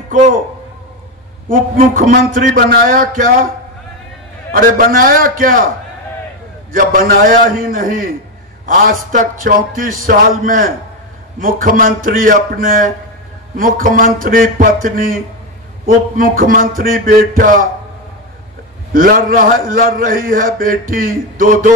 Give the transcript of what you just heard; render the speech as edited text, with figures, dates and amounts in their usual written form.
को उप मुख्यमंत्री बनाया क्या? अरे बनाया क्या? जब बनाया ही नहीं, आज तक 34 साल में मुख्यमंत्री अपने, मुख्यमंत्री पत्नी, उप मुख्यमंत्री बेटा, लड़ रही है बेटी, दो दो।